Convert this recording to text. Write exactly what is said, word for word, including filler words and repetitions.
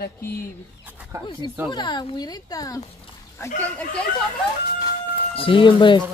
Aquí. Uy, sí, pura güirita. ¿Aquí, aquí hay sombra? Sí, hombre.